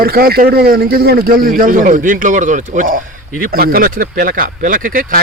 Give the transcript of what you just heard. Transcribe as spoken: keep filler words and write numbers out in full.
ఆరు కాయలు తగ్గడం కదా, ఇంకెందుకండి గెల గెల. ఇదిగో దీంట్లో కూడా చూడొచ్చు. వచ్చి- ఇది పక్కన వచ్చిన పిలక, పిలకకి కాయ.